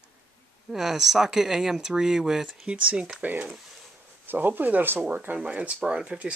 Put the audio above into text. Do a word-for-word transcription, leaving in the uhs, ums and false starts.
Uh, socket A M three with heatsink fan. So hopefully this will work on my Inspiron fifty.